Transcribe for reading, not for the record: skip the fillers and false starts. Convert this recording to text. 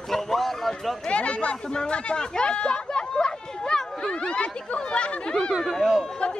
Dawa lonjong. Pak, semangat, Pak. Ya wis, buang, buang, buang. Buang. Ati kuang. Ayo.